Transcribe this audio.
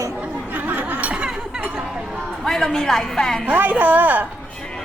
ไม่เรามีหลายแฟน เฮ้ยเธอ